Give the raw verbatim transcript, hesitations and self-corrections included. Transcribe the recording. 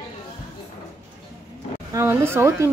நான் வந்து சவுத்.